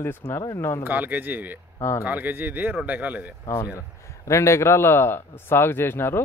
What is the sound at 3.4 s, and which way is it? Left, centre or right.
A man's voice, left.